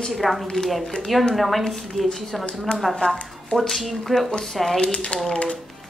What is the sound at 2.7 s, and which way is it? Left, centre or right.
Speech, left.